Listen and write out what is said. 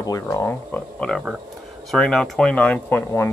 Wrong, but whatever. So right now 29.1